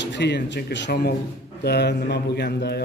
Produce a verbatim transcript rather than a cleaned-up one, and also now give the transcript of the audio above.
Qiyin, chunki shamolda nima bo'lganda.